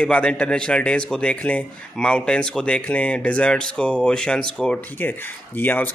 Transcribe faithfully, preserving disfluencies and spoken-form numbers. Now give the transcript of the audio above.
बाद international days को देख लें, माउंटेन्स को देख लें, डेजर्ट्स को, ओशंस को, ठीक है, या उस।